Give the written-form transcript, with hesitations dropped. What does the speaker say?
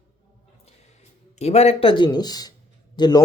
এবার একটা জিনিস যে।